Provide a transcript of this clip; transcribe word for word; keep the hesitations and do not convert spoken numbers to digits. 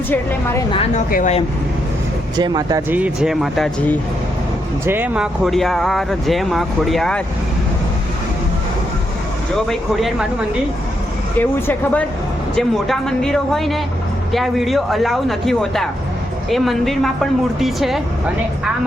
છે એટલે મારે ના ન કહેવાય એમ. જય માતાજી, જય માતાજી, જય મા ખોડિયાર, જય મા ખોડિયાર. જો ભાઈ, ખોડિયાર માનું મંદિર કેવું છે ખબર? જે મોટા મંદિરો હોય ને ત્યાં વિડીયો અલાઉ નથી હોતા. એ મંદિરમાં પણ મૂર્તિ છે અને આ.